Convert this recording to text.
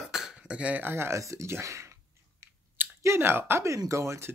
Okay, I got a, yeah. You know, I've been going to